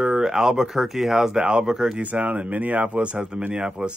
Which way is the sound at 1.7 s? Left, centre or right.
Right.